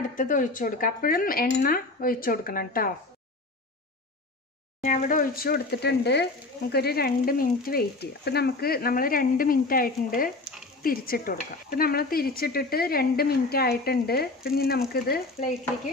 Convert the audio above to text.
അടുത്തത് ഒഴിച്ചു കൊടുക്കാം. അപ്പോഴും എണ്ണ ഒഴിച്ചു കൊടുക്കണം കേട്ടോ. ഞാൻ ഇവിടെ ഒഴിച്ചു കൊടുത്തിട്ടുണ്ട്. നമുക്കൊരു 2 മിനിറ്റ് വെയിറ്റ് ചെയ്യാം. അപ്പം നമ്മൾ 2 മിനിറ്റ് ആയിട്ടുണ്ട്. തിരിച്ചിട്ട് കൊടുക്കാം. അപ്പം നമ്മൾ തിരിച്ചിട്ടിട്ട് 2 മിനിറ്റ് ആയിട്ടുണ്ട്. അപ്പം ഇനി നമുക്കിത് പ്ലേറ്റിലേക്ക്.